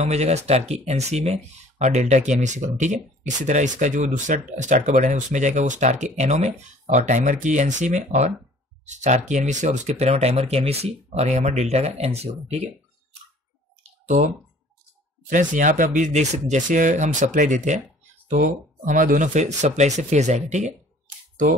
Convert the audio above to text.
में जाएगा, स्टार की NC में और डेल्टा की NVC column, ठीक है। इसी तरह इसका जो दूसरा स्टार्ट का बटन है उसमें जाएगा वो स्टार के NO में और टाइमर की NC में और स्टार की NVC और उसके पैरेलल टाइमर की NVC और ये हमारा डेल्टा का NC होगा, ठीक है। तो फ्रेंड्स यहाँ पे अभी देख सकते हैं जैसे हम सप्लाई देते हैं तो हमारा दोनों सप्लाई से फेज आएगा, ठीक है। तो।